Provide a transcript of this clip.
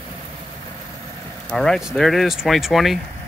All right, so there it is, 2020.